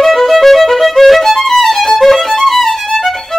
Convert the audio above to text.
(no speech)